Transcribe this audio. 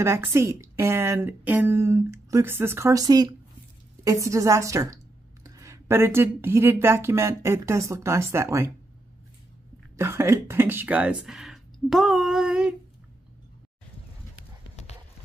The back seat, and in Lucas's car seat, it's a disaster. But he did vacuum it. It does look nice that way. All right, thanks you guys. Bye.